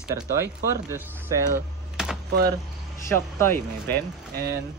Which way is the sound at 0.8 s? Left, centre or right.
Centre.